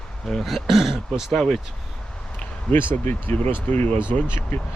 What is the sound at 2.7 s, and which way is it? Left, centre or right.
Speech, left.